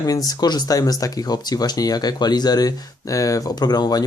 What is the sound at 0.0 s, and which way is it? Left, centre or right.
Speech, left.